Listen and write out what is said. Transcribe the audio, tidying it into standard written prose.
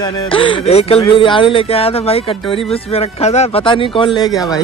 एक कल बिरयानी लेके आया था भाई, कटोरी भी उसमें रखा था, पता नहीं कौन ले गया भाई।